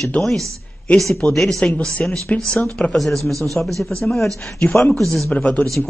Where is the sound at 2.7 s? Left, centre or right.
Left.